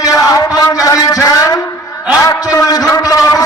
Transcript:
আহ্বান জানিয়েছেন 48 ঘন্টার।